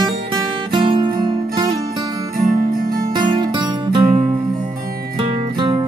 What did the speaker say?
(no speech)